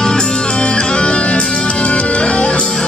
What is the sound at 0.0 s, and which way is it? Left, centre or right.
Music, left.